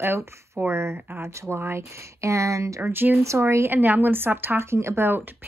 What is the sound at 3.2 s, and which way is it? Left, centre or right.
Speech, right.